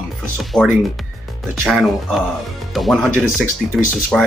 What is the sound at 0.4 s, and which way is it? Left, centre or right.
Speech, centre.